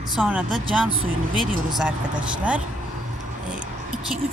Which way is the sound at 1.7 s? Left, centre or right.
Centre.